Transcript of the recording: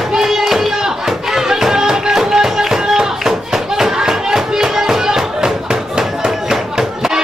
P लेलियो।